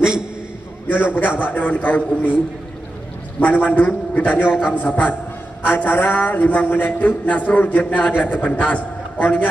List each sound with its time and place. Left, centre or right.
0.8 s speech: left
3.3 s speech: left
8.1 s speech: left
8.5 s a man's voice: left